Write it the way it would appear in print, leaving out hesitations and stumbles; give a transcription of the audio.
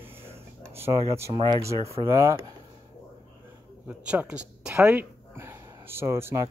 So I got some rags there for that. The chuck is tight, so it's not